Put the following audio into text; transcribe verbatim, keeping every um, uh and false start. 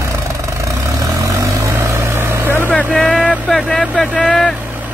चल बेटे बेटे बेटे।